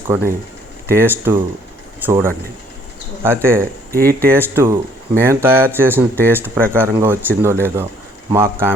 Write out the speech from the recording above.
కొని టేస్ట్ చూడండి. అయితే ఈ టేస్టు మేము తయారు చేసిన టేస్ట్ ప్రకారంగా వచ్చిందో లేదో మాకు.